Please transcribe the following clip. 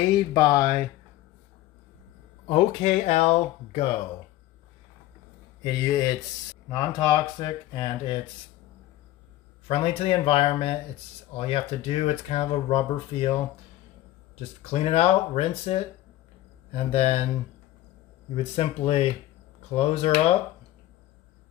Made by OKLGo. It's non-toxic and it's friendly to the environment. It's all you have to do. It's kind of a rubber feel. Just clean it out, rinse it, and then you would simply close her up.